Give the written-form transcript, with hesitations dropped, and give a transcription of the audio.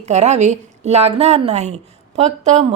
करावे लागणार नाही. फक्त.